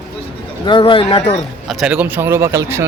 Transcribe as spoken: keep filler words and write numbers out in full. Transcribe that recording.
জয় ভাই, নাটোর। আচ্ছা, এরকম সংগ্রহ বা কালেকশন।